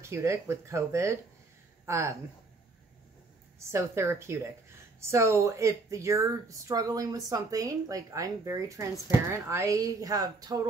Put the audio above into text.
Therapeutic with COVID. So therapeutic. So if you're struggling with something, like I'm very transparent, I have total